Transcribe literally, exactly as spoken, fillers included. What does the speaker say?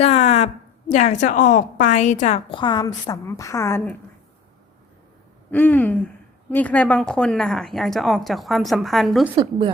ดาบอยากจะออกไปจากความสัมพันธ์ อืม มีใครบางคนนะคะอยากจะออกจากความสัมพันธ์รู้สึกเบื่อ